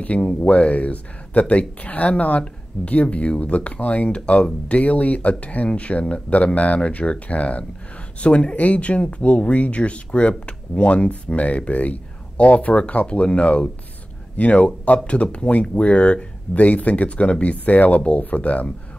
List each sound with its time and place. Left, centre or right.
0.0 s speech: left